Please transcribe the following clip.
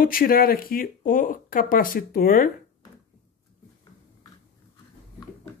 Vou tirar aqui o capacitor.